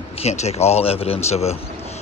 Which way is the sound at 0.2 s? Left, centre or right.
Left.